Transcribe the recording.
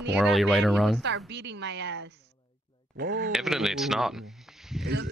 Morally right or wrong. Start beating my ass. Whoa. Evidently it's not.